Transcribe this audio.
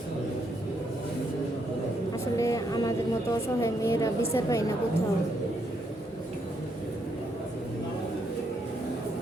আসলে আমাদের মতো অসহায় মেয়েরা বিচার পায় না কোথাও।